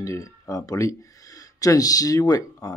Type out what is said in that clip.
体不利。正西位啊。